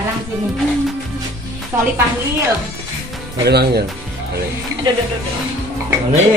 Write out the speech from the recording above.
Sekarang sini. Soli panggil. Soli panggil. Aduh, aduh, aduh. Soli.